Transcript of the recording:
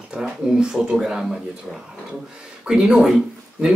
Un fotogramma dietro l'altro. Quindi noi nel